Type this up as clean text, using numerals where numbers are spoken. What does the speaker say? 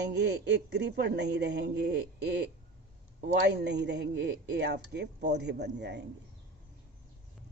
ये क्रीपर नहीं रहेंगे, ये वाइन नहीं रहेंगे, ये आपके पौधे बन जाएंगे।